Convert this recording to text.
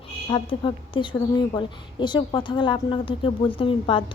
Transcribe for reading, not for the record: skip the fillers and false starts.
ভাবতে ভাবতে সুধাময়ী বলে, এসব কথাগুলো আপনাদেরকে বলতে আমি বাধ্য।